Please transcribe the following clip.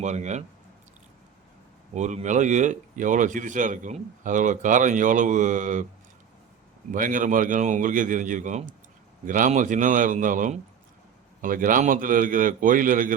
பாருங்கள், ஒரு மிளகு எவ்வளோ சிறுசாக இருக்கும், அதோட காரம் எவ்வளவு பயங்கரமாக இருக்குன்னு உங்களுக்கே தெரிஞ்சிருக்கும். கிராமம் சின்னதாக இருந்தாலும் அந்த கிராமத்தில் இருக்கிற கோயிலில் இருக்கிற.